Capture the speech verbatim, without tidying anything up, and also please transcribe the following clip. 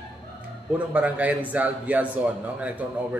Punong Barangay Rizal Biazon, no, nga nag-turnover.